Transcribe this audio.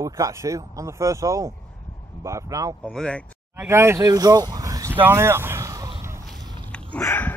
We'll catch you on the first hole. Bye for now. On the next. Hi guys, here we go. It's down here.